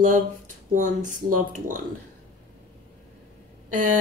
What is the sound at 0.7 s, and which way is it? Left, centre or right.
Speech, right.